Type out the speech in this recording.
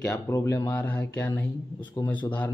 क्या प्रॉब्लम आ रहा है क्या नहीं, उसको मैं सुधारने।